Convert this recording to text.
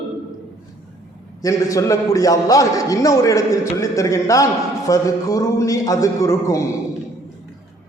என்று சொல்லக்கூடிய அல்லாஹ் இன்னும் ஒரு இடத்தில் சொல்லித் தருகின்றான், ஃபதுகுருனி அதுகுருக்கும்.